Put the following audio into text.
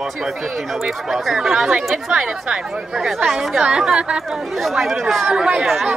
2 feet away from the curb, and I was like, it's fine, it's fine. We're good. Let's just go. Leave it in the street. Yeah.